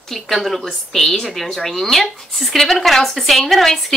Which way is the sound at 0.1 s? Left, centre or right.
Centre.